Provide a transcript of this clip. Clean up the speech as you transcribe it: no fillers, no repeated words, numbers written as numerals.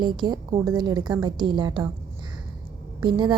കൂടുതൽ എടുക്കാൻ പറ്റിയില്ല കേട്ടോ. പിന്നെ.